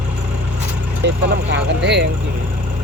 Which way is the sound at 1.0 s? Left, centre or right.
Right.